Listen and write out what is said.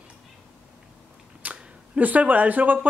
Le seul, voilà, le seul reproche.